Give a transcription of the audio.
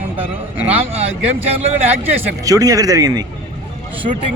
ఉంటారు. Game channel కూడా act చేశాను. షూటింగ్ ఎక్కడ జరిగింది? షూటింగ్.